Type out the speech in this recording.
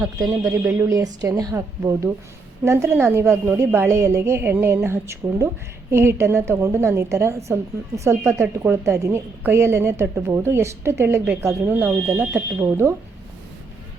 ಹಾಕ್ತೇನೆ, ಬರೀ ಬೆಳ್ಳುಳ್ಳಿ ಅಷ್ಟೇ ಹಾಕ್ಬೋದು. ನಂತರ ನಾನಿವಾಗ ನೋಡಿ ಬಾಳೆ ಎಲೆಗೆ ಎಣ್ಣೆಯನ್ನು ಹಚ್ಕೊಂಡು ಈ ಹಿಟ್ಟನ್ನು ತಗೊಂಡು ನಾನು ಈ ಥರ ಸ್ವಲ್ಪ ಸ್ವಲ್ಪ ತಟ್ಕೊಳ್ತಾ ಇದ್ದೀನಿ. ಕೈಯಲ್ಲೇ ತಟ್ಟಬಹುದು, ಎಷ್ಟು ತೆಳ್ಳಗೆ ಬೇಕಾದ್ರೂ ನಾವು ಇದನ್ನು ತಟ್ಟಬಹುದು.